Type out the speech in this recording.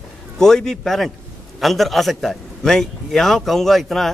कोई भी पेरेंट अंदर आ सकता है। मैं यहाँ कहूँगा इतना।